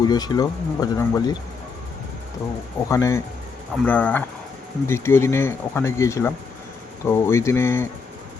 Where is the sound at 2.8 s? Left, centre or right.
Centre.